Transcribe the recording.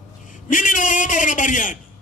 Mimi nawaomba wana Bariadi.